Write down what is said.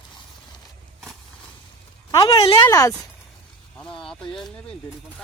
आबळ लय आला आज. हा ना, आता यायला नाही बहीण त्यांनी पण.